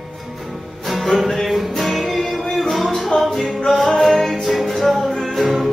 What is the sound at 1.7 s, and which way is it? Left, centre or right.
Music, centre.